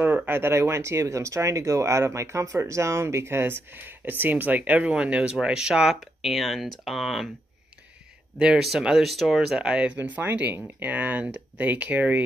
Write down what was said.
That I went to because I'm starting to go out of my comfort zone because it seems like everyone knows where I shop, and there's some other stores that I've been finding and they carry.